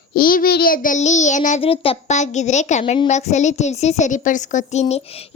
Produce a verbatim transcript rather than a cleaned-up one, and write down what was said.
ಈ ವಿಡಿಯೋದಲ್ಲಿ ಏನಾದರೂ ತಪ್ಪಾಗಿದ್ದರೆ ಕಮೆಂಟ್ ಬಾಕ್ಸಲ್ಲಿ ತಿಳಿಸಿ, ಸರಿಪಡಿಸ್ಕೊತೀನಿ.